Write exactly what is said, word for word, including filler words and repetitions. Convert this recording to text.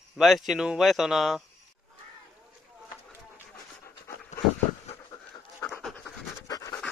Bye Chinu, bye Sona.